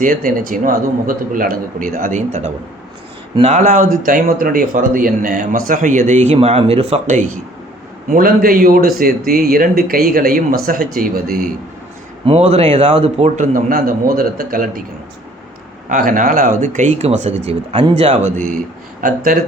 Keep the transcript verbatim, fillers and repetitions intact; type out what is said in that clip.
சேர்த்து என்ன செய்யணும்? அதுவும் முகத்துக்குள்ளே அடங்கக்கூடியது, அதையும் தடவணும். நாலாவது தைமத்தினுடைய ஃபரது என்ன? மசஹ யதைஹி மா மிர்ஃபகைஹி, முழங்கையோடு சேர்த்து இரண்டு கைகளையும் மசஹ செய்வது. மோதிரம் ஏதாவது போட்டிருந்தோம்னா அந்த மோதிரத்தை கலட்டிக்கணும். ஆக நாலாவது கைக்கு மசகு செய்வது. அஞ்சாவது அத்தர்.